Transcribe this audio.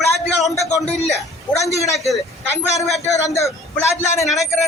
பிளாட்டுகள் ஒன்றை கொண்டு இல்லை, உடைஞ்சு கிடக்குது. கண் பார்வையற்றவர் அந்த பிளாட்ல நடக்கிற.